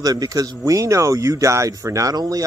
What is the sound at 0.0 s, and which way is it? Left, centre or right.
Speech, right.